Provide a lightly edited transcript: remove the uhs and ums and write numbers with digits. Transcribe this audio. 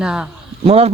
না। মরার।